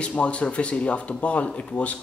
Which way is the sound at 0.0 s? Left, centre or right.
Left.